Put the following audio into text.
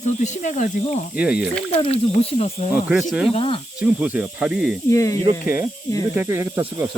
저도 심해가지고 샌들을 좀 못 신었어요. 그랬어요? 신기가. 지금 보세요. 발이 이렇게 깨끗할 수가 없어요.